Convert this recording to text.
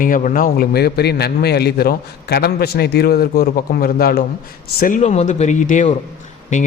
அப்படின்னா உங்களுக்கு மிகப்பெரிய நன்மை அள்ளித்தரும். கடன் பிரச்சனை தீர்வதற்கு ஒரு பக்கம் இருந்தாலும் செல்வம் வந்து பெருகிட்டே வரும். நீங்கள்.